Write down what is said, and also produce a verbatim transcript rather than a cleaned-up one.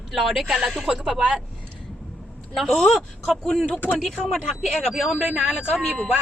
รอด้วยกันแล้วทุกคนก็แบบว่า เนาะ เออขอบคุณทุกคนที่เข้ามาทักพี่แอร์กับพี่อ้อมด้วยนะ แล้วก็มีแบบว่า